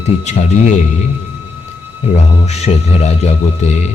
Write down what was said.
ছাড়িয়ে রহস্য ঘেরা জগতে।